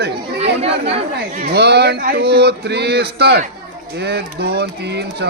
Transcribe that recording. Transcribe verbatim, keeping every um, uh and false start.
One two three start. एक, दोन, तीन, चार.